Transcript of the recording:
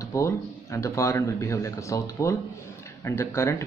Pole and the far end will behave like a south pole, and the current